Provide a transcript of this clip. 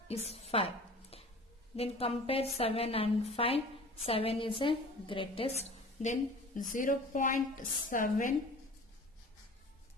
Is 5. Then compare 7 and 5. 7 is a greatest. Then 0.7.